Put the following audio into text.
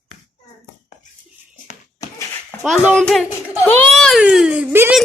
Vallahi 10 Gol! Birinci.